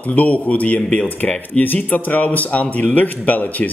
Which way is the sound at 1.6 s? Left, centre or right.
Left.